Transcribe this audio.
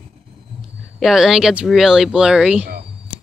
Yeah, then it gets really blurry. Oh.